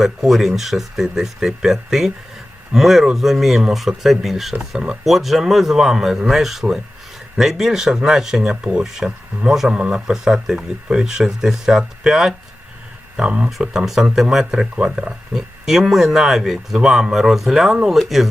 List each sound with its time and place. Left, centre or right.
0.0 s speech: centre